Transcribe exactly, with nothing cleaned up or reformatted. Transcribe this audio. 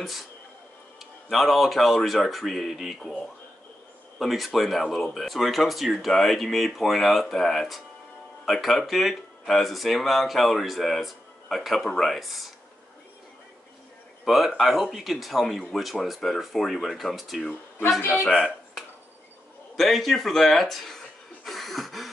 Not all calories are created equal. Let me explain that a little bit. So when it comes to your diet, you may point out that a cupcake has the same amount of calories as a cup of rice. But I hope you can tell me which one is better for you when it comes to losing that fat. Thank you for that.